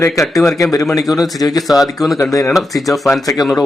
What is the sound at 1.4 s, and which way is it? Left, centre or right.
Speech, left.